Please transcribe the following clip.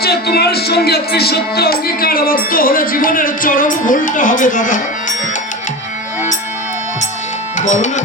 তোমার সঙ্গে ত্রিসত্য অঙ্গীকারবদ্ধ হলে জীবনের চরম ভুলটা হবে দাদা। বলো না।